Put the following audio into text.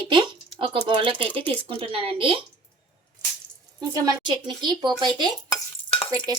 అయితే ఒక బౌల్లోకి అయితే తీసుకుంటున్నానండి. ఇంకా మన చట్నీకి పోపు అయితే పెట్టేసి.